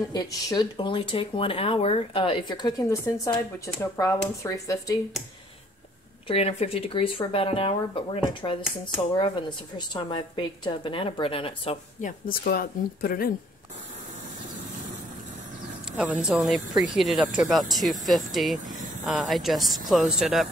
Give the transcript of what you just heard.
It should only take 1 hour. If you're cooking this inside, which is no problem, 350 degrees for about an hour, but we're going to try this in solar oven. This is the first time I've baked banana bread in it, so yeah, let's go out and put it in. Oven's only preheated up to about 250. I just closed it up.